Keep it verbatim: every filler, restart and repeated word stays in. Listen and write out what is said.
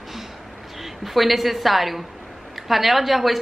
E foi necessário panela de arroz.